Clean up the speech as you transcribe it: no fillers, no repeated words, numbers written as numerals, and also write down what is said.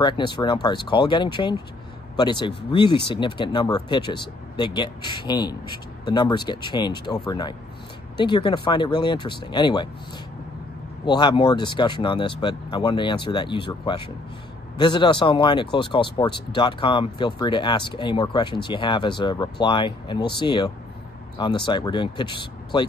Correctness for an umpire's call getting changed, but it's a really significant number of pitches that get changed. The numbers get changed overnight. I think you're going to find it really interesting. Anyway, we'll have more discussion on this, but I wanted to answer that user question. Visit us online at closecallsports.com. Feel free to ask any more questions you have as a reply, and we'll see you on the site. We're doing pitch plate.